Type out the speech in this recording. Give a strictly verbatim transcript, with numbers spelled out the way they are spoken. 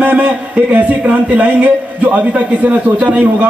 में एक ऐसी क्रांति लाएंगे जो अभी तक किसी ने सोचा नहीं होगा।